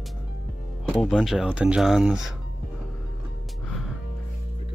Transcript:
A whole bunch of Elton Johns.